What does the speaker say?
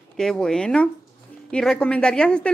Qué bueno. ¿Y recomendarías este